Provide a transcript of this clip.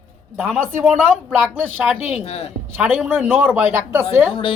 ধামাসি বনাম ব্ল্যাকলেস শার্টিং। হ্যাঁ। শার্টিং মনে হয় নর ভাই ডাকতাছে।